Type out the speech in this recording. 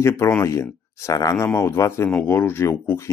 Je pronađen sa ranama od vatrenog oružja u kuhinji.